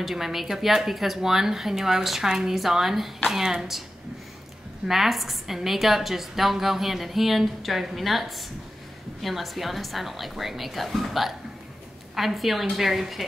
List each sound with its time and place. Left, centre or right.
0.0 s a woman's voice: centre
4.8 s a woman's voice: centre